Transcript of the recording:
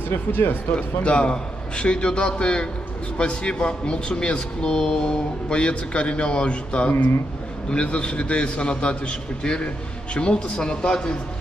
Refugiați, toată familia. Da, și deodată, spasiba, mulțumesc lui băieții care ne-au ajutat. Dumnezeu să le dea sănătate și putere și multă sănătate.